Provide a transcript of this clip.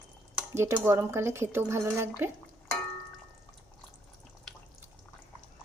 যেটা গরমকালে খেতেও ভালো লাগবে।